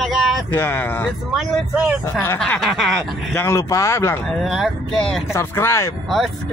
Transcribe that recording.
Guys. Ya. Jangan lupa bilang. Oke. Subscribe.